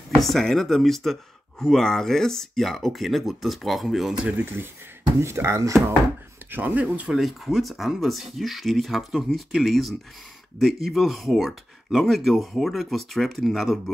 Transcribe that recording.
Designer, der Mr. Juarez. Ja, okay, na gut, das brauchen wir uns ja wirklich nicht anschauen. Schauen wir uns vielleicht kurz an, was hier steht. Ich habe es noch nicht gelesen. The Evil Horde. Long ago, Hordak was trapped in another